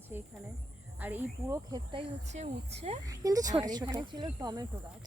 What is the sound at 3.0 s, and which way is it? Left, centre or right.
Speech, centre.